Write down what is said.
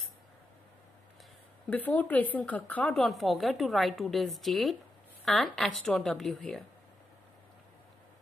Before tracing Khakha, don't forget to write today's date and H.W here.